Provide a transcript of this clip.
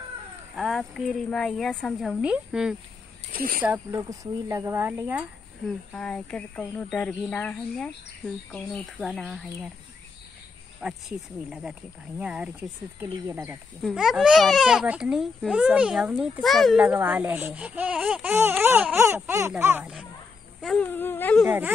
आपकी रीमा यह समझौनी कि सब लोग सुई लगवा लिया। हाँ, एकर कौनो डर भी ना है, कौनो उठुआ ना है। अच्छी सुई लगत है, बढ़िया हर चीज के लिए लगत है। और पर्चा बटनी समझौनी तो सब लगवा ले ले, सब सुई लगवा ले ले, डर।